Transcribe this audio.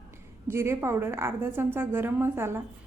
जिरे पावडर, अर्धा चमचा गरम मसाला.